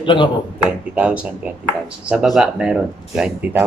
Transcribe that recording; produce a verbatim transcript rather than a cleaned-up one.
Lang ako. twenty thousand, twenty thousand. Sa baba, meron. twenty thousand.